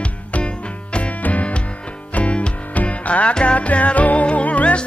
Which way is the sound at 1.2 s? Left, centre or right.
Left.